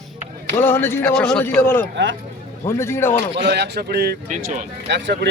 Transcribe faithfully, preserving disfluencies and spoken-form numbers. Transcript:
বলো হন্যে চিংড়িটা বলো, হন্যে চিংড়িটা বলো, হন্যে চিংড়িটা বলো। বলো একশো কুড়ি, তিনশো। একশো কুড়ি।